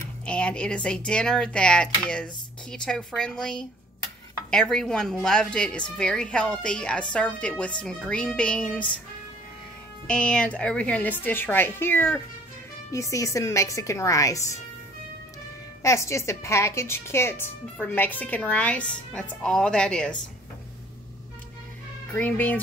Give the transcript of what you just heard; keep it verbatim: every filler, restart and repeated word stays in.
And it is a dinner that is keto friendly. Everyone loved it. It's very healthy. I served it with some green beans. And over here in this dish right here, you see some Mexican rice. That's just a package kit for Mexican rice. That's all that is. Green beans.